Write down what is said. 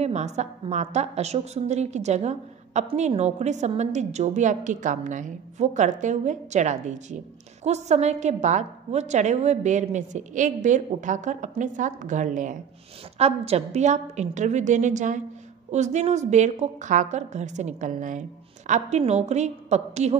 माता अशोक सुंदरी की जगह अपनी नौकरी संबंधित जो भी आपकी कामना है वो करते हुए चढ़ा दीजिए। कुछ समय के बाद वो चढ़े हुए बेर में से एक बेर उठाकर अपने साथ घर ले आए। अब जब भी आप इंटरव्यू देने जाएं, उस दिन उस बेर को खाकर घर से निकलना है। आपकी नौकरी पक्की हो।